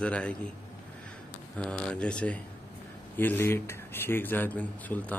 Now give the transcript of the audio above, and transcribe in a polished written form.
आएगी। जैसे ये लेट शेख जायद बिन सुल्तान।